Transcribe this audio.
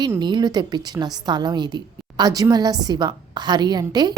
నీళ్లు తెప్పించిన స్థలం ఇది. అజిమల శివ హరి అంటే.